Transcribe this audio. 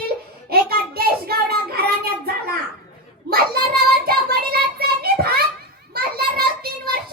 एका देशगौडा घराण्यात झाला. मल्हाररावांच्या वडिलांचे निधन. मल्हारराव 3 वर्ष.